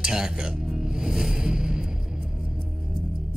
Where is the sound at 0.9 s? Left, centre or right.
Centre.